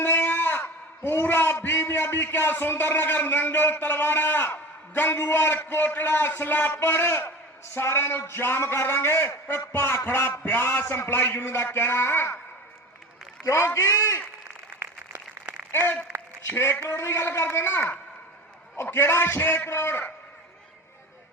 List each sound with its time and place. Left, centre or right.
0.0 s a man's voice: left
13.4 s a man's voice: left
16.5 s a man's voice: left
17.6 s a man's voice: left